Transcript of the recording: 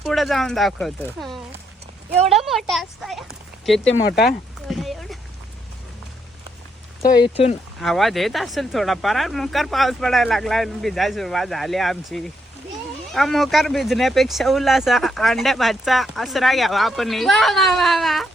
पुढे जाऊन दाखवतो. हा. एवढा मोठा असतोय. किती मोठा? एवढा एवढा. तो इथून आवाज येत असेल थोडाफार. आणि मोकार पाऊस पडायला लागला आणि भिजायला सुरुवात झाली आमची. हा मोकार भिजण्यापेक्षा उलासा अंड्या भातचा आसरा घ्यावा आपण. वा वा वा वा.